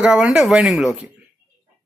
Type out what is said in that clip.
కావాలంటే వైండింగ్లోకి.